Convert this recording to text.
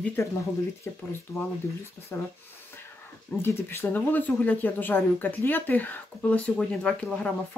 Вітер на голові таке пороздувало, дивлюсь на себе. Діти пішли на вулицю гуляти, я дожарюю котлети. Купила сьогодні 2 кг.